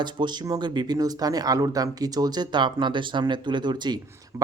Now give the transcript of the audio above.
আজ পশ্চিমবঙ্গের বিভিন্ন স্থানে আলুর দাম কী চলছে তা আপনাদের সামনে তুলে ধরছি।